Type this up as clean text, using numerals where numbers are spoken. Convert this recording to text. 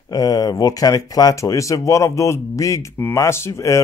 volcanic plateau. It's one of those big, massive